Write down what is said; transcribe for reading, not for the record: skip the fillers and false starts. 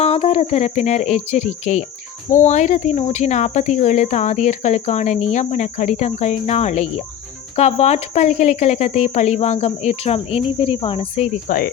சுகாதார தரப்பினர் எச்சரிக்கை. 3147 தாதியர்களுக்கான நியமன கடிதங்கள் நாளை. கவாட் பல்கலைக்கழகத்தை பழிவாங்கும் இற்றம். இனி விரிவான செய்திகள்.